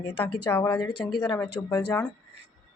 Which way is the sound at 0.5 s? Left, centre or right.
Centre.